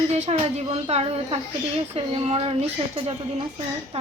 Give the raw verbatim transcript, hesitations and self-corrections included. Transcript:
যে সারা জীবন তার হয়ে থাকতে, ঠিক আছে, যে মরার নিঃশ্বাসটা যতদিন আছে।